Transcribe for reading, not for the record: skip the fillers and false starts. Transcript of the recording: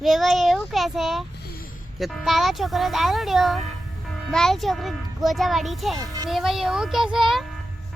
વેવાઈ એવું કહે છે કે તારા છોકરો દારૂડિયો, મારી છોકરી ગોચાવાળી છે. વેવાઈ એવું કે છે.